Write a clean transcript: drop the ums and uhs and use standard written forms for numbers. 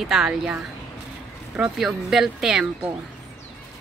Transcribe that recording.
Italia. Proprio bel tempo.